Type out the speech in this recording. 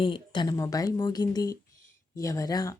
తన మొబైల్ మోగింది. ఎవరా?